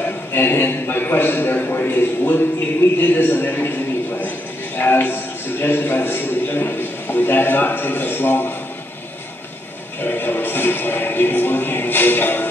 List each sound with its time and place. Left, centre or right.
0.0 s a man's voice: left
10.0 s music: left